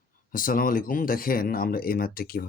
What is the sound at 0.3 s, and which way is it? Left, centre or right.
Speech, left.